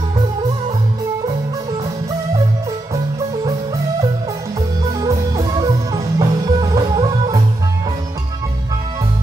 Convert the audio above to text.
(no speech)